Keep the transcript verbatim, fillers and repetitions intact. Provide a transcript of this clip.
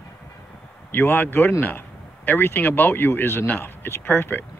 You are good enough. Everything about you is enough. It's perfect.